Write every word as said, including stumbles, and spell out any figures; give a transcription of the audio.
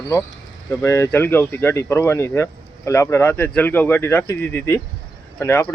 કે ભાઈ જલગાંવથી ગાડી ભરવાની છે, એટલે આપણે રાતે જ જલગાંવ ગાડી રાખી દીધી હતી અને આપણે.